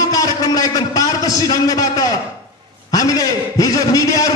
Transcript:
कार्यक्रमलाई एकदम पारदर्शी ढङ्गबाट हामीले हिजो मिडियाहरू।